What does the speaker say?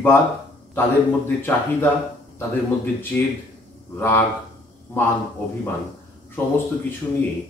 বিবাদ, তাদের মধ্যে চাহিদা, তাদের মধ্যে জেদ, রাগ, মান, অভিমান সমস্ত কিছু নিয়েই।